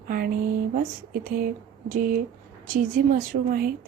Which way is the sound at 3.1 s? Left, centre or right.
Right.